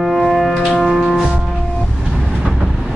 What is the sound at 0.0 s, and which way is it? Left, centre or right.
Music, centre.